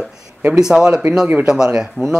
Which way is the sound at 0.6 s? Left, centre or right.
Centre.